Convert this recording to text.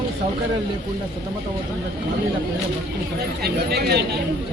సౌకర్యాలు లేకుండా సతమతమవుతున్న కాలనీల ప్రజల బతుకులు పట్టించుకునే.